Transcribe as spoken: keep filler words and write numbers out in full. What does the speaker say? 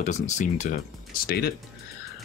It doesn't seem to state it.